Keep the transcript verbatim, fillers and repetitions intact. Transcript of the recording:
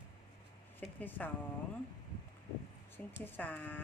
เส้นที่สอง เส้นที่สาม